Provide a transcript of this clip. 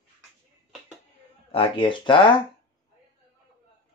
Aquí está.